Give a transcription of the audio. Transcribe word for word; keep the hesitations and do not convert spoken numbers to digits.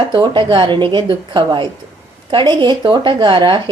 ತೋಟಗಾರನಿಗೆ ದುಃಖವಾಯಿತು. ಕಡೆಗೆ ತೋಟಗಾರ.